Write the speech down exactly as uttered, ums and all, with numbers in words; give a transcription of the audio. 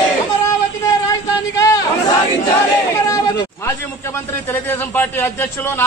అమరావతినే రాజధానిగా కొనసాగించాలి. మాజీ ముఖ్యమంత్రి, తెలుగుదేశం పార్టీ అధ్యక్షులు.